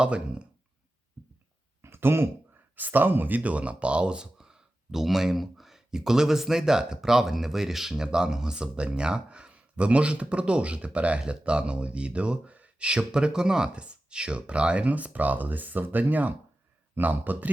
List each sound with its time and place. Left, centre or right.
0.0 s speech: right
1.8 s throat clearing: right
2.7 s speech: right